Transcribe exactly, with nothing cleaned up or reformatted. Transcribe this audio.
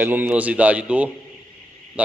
Luminosidade do da